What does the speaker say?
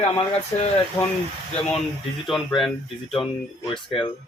আমার কাছে এখন যেমন Digitone brand, Digitone weight scale.